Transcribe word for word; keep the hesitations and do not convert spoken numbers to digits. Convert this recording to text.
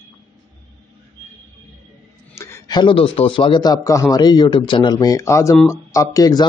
Hello दोस्तों, स्वागत है आपका हमारे यूट्यूब चैनल में। आज हम आपके एग्जाम।